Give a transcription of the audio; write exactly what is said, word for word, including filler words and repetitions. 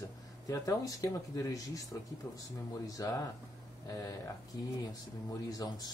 Tem até um esquema aqui de registro aqui para você memorizar. É, aqui você memoriza um.